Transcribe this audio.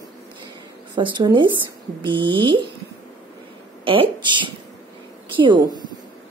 First one is B H Q.